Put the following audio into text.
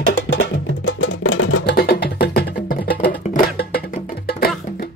(no speech)